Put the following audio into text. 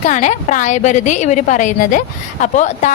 ആണ് പ്രായപരിധി ഇവർ പറയുന്നത്. അപ്പോൾ.